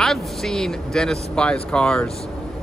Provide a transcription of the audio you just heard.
I've seen Dennis buy his cars.